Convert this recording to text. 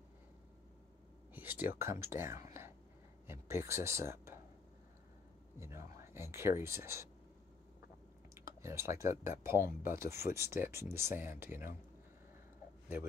He still comes down and picks us up, and carries us. And it's like that poem about the footsteps in the sand. There